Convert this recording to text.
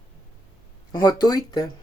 Готуйте.